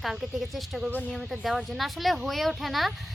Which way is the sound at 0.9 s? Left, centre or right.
Left.